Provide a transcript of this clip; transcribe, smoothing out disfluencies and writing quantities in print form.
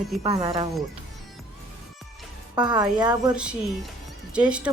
माहिती पाहणार आहोत. पहा, यावर्षी ज्येष्ठ.